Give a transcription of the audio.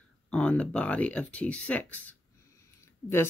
on the body of T6. The